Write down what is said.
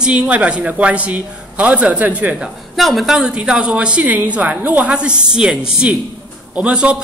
基因外表型的关系，何者正确的？那我们当时提到说，性联遗传，如果它是显性，我们说。